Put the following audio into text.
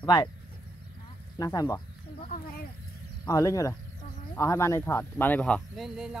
បែណាសាំបអស់ហើយ អស់លេងមកអស់ហើយ បានន័យថត បានន័យបង្ហោះ លេងលេង។